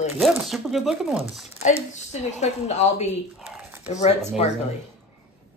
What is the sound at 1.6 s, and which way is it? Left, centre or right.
A woman's voice, left.